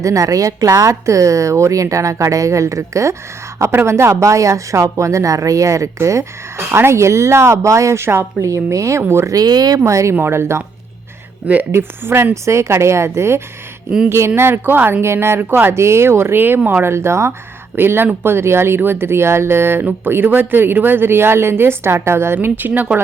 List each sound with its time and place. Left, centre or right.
0.0 s a woman's voice: right
6.6 s a woman's voice: right
8.4 s a woman's voice: right
9.3 s speech: right
9.8 s a woman's voice: right
11.7 s speech: right